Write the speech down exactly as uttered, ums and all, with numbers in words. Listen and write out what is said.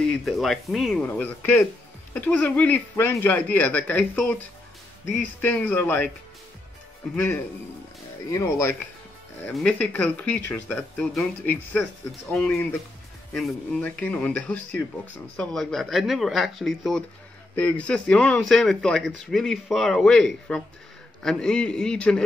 Like me, when I was a kid, it was a really fringe idea. Like, I thought these things are like, you know, like uh, mythical creatures that don't exist. It's only in the, in the, like, you know, in the history books and stuff like that. I never actually thought they exist. You know what I'm saying? It's like it's really far away from, and each and